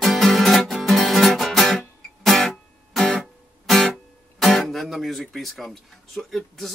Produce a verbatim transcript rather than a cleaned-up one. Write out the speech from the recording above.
And then the music piece comes. So it this.